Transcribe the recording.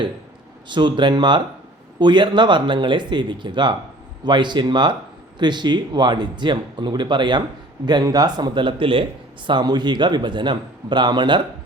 ശൂദ്രന്മാർ ഉയർന്ന വർണ്ണങ്ങളെ സേവിക്കുക. വൈശ്യന്മാർ കൃഷി, വാണിജ്യം. ഒന്നുകൂടി പറയാം. ഗംഗാ സമതലത്തിലെ സാമൂഹിക വിഭജനം. ബ്രാഹ്മണർ